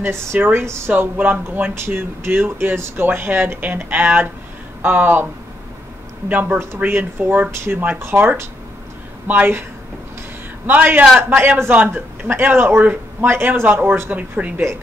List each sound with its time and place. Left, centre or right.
0.0 s speech: right
10.7 s speech: right